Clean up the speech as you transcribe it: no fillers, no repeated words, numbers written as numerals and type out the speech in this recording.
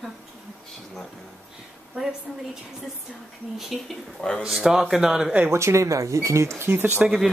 She's not gonna. What if somebody tries to stalk me? Why would they Stalk Anonymous. Hey, what's your name now? Can you just think of your